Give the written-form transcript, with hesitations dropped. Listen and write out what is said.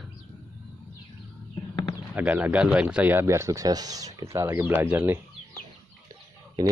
Agan-agan doain kita ya biar sukses. Kita lagi belajar nih. Ini.